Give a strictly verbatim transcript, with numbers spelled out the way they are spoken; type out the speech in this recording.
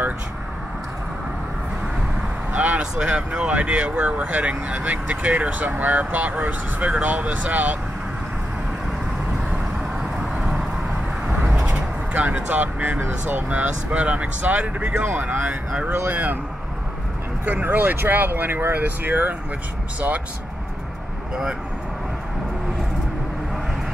I honestly have no idea where we're heading. I think Decatur somewhere. Pot Roast has figured all this out. He kind of talked me into this whole mess, but I'm excited to be going. I, I really am. And couldn't really travel anywhere this year, which sucks. But